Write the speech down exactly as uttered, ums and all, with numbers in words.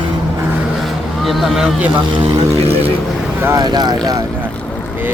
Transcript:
จิ้มป่ะไม่ต้องจิ้มอ่ะ ได้ได้ได้ได้โอเค